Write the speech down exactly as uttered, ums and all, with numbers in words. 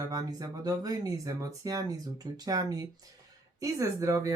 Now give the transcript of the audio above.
Sprawami zawodowymi, z emocjami, z uczuciami i ze zdrowiem.